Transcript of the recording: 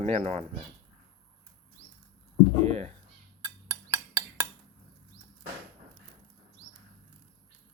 แน่นอนนะ โอเค